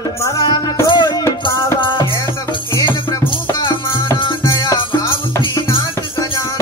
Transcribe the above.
मरा न कोई पावा। यह सब खेल प्रभु का माना, दया भाव श्रीनाथ खजाना।